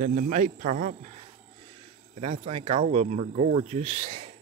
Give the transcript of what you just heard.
Than the Maypop, but I think all of them are gorgeous.